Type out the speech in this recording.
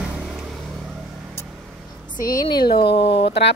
Sini loh,